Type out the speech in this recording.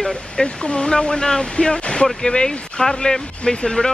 York es como una buena opción porque veis Harlem, veis el Bronx.